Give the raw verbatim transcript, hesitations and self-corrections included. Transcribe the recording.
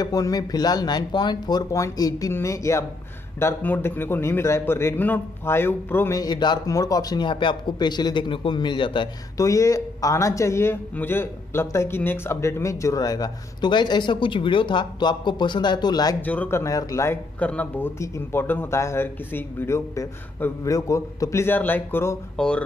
Phone में फिलहाल nine point four point eighteen में ये आप डार्क मोड देखने को नहीं मिल रहा है, पर Redmi Note five Pro में ये डार्क मोड का ऑप्शन यहाँ पे आपको स्पेशली देखने को मिल जाता है। तो ये आना चाहिए, मुझे लगता है कि नेक्स्ट अपडेट में जरूर आएगा। तो गाइज ऐसा कुछ वीडियो था, तो आपको पसंद आए तो लाइक जरूर करना यार, लाइक करना बहुत ही इंपॉर्टेंट होता है हर किसी वीडियो पे वीडियो को, तो प्लीज़ यार लाइक करो और।